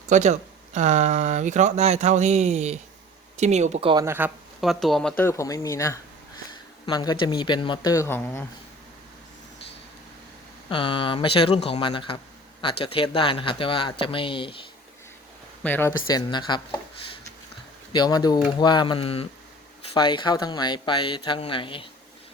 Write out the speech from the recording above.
ก็จะ วิเคราะห์ได้เท่าที่มีอุปกรณ์นะครับ เพราะว่าตัวมอเตอร์ผมไม่มีนะ มันก็จะมีเป็นมอเตอร์ของ ไม่ใช่รุ่นของมันนะครับ อาจจะ test ได้นะครับ แต่ว่าอาจจะไม่100%นะครับ เดี๋ยวมาดูว่ามัน ไฟเข้าทางไหนไปทางไหน